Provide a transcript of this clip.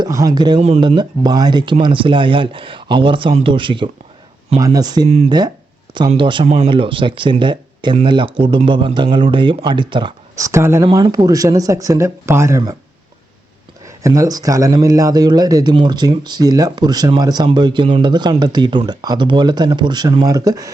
ആഗ്രഹമുണ്ടെന്ന് ഭാര്യയ്ക്ക് മനസ്സിലായാൽ അവർ സന്തോഷിക്കും. മനസ്സിൻ്റെ സന്തോഷമാണല്ലോ സെക്സിൻ്റെ എന്നല്ല കുടുംബ ബന്ധങ്ങളുടെയും അടിത്തറ. സ്ഖലനമാണ് പുരുഷന് സെക്സിൻ്റെ പാരമ്യം. എന്നാൽ സ്ഖലനമില്ലാതെയുള്ള രതിമൂർച്ചയും ചില പുരുഷന്മാർ സംഭവിക്കുന്നുണ്ടെന്ന് കണ്ടെത്തിയിട്ടുണ്ട്. അതുപോലെ തന്നെ പുരുഷന്മാർക്ക്